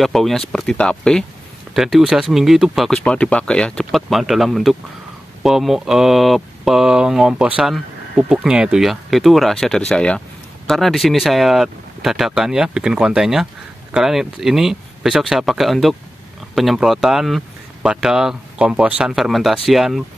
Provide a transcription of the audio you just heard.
Baunya seperti tape, dan di usia seminggu itu bagus banget dipakai ya, cepat banget dalam bentuk pengomposan pupuknya itu ya. Itu rahasia dari saya. Karena di sini saya dadakan ya bikin kontennya. Karena ini besok saya pakai untuk penyemprotan pada komposan fermentasian.